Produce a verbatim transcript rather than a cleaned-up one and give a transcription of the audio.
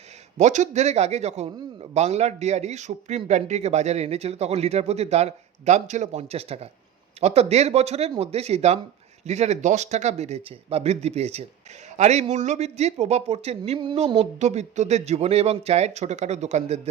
বছর দেড়েক আগে যখন বাংলার ডেয়ারি সুপ্রিম ব্র্যান্ডটিকে বাজারে এনেছিল, তখন লিটার প্রতি তার দাম ছিল পঞ্চাশ টাকা। অর্থাৎ দেড় বছরের মধ্যে সেই দাম লিটারে দশ টাকা বেড়েছে বা বৃদ্ধি পেয়েছে। আর এই মূল্যবৃদ্ধির প্রভাব পড়ছে নিম্ন মধ্যবিত্তদের জীবনে এবং চায়ের ছোটোখাটো দোকানদারদের।